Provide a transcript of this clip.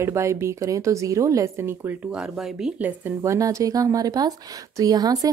By b करें तो 0 less than equal to r by b less than 1 आ जाएगा हमारे पास। तो यहाँ से।